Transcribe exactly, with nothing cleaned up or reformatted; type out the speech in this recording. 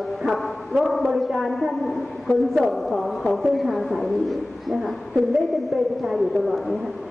ขับรถบริการท่านขนส่งของของเส้นทางสายนี้นะคะถึงได้เป็นเปรมประชาอยู่ตลอดนี้ค่ะ